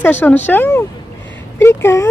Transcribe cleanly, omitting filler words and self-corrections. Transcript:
Você achou no chão? Obrigada.